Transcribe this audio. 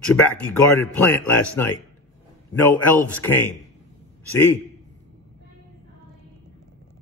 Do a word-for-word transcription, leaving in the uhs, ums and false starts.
Chewbacca guarded plant last night. No elves came. See?